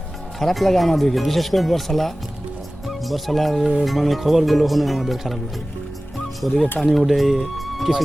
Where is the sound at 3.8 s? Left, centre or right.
Centre.